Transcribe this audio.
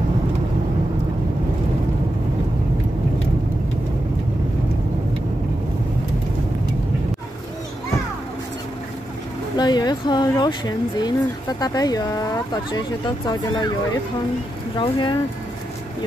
Là giờ khó rau sẵn gì nữa, ta bây giờ tao chơi sẽ tao cho là giờ con rau ha.